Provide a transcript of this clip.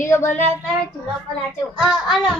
બનાવતા હોય ચૂલા પર નાચો. અને.